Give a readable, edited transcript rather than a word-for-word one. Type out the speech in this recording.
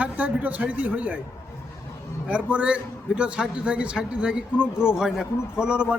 ছাড়তে হয়, ভিডিও ছাড়তেই হয়ে যায়। এরপরে ভিডিও ছাড়তে থাকি ছাড়তে থাকি, কোনো গ্রো হয় না, কোনো ফলোয়ার বাড়ে।